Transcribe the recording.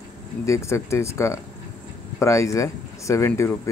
देख सकते हैं इसका प्राइस है 70 रुपीज़।